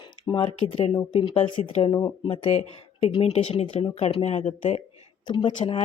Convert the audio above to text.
Mark ಇದ್ರೂ, pimples ಇದ್ರೂ ಮತ್ತು ಪಿಗ್ಮೆಂಟೇಷನ್ ಇದ್ರೂ ಕಡಿಮೆ ಆಗುತ್ತೆ. ತುಂಬ ಚೆನ್ನಾಗಿ.